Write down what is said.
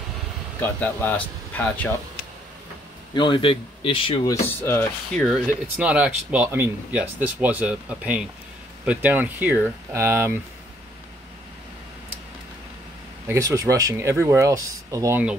Got that last patch up. The only big issue was here. It's not actually, well, I mean, yes, this was a pain, but down here, I guess it was rushing. Everywhere else along the